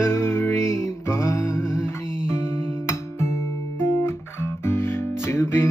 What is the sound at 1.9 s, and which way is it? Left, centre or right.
Music, left.